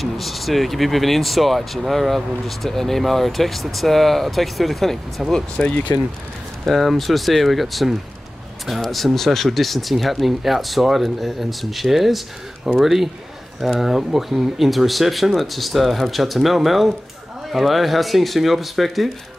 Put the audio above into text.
Just to give you a bit of an insight, you know, rather than just an email or a text. I'll take you through the clinic. Let's have a look. So you can sort of see we've got some social distancing happening outside and some chairs already. Walking into reception, let's just have a chat to Mel. Mel, hello, how's things from your perspective?